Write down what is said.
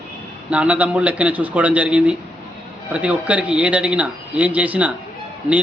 నా అన్నదమ్ముళ్ళు లెక్కనే చూసుకోవడం జరిగింది. ప్రతి ఒక్కరికి ఏది అడిగినా ఏం చేసినా నేను.